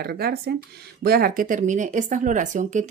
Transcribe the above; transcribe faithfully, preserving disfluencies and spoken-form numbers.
Alargarse. Voy a dejar que termine esta floración que